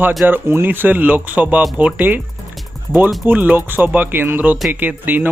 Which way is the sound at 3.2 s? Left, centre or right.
Right.